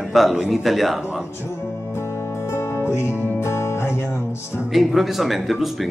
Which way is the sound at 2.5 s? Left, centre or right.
Left.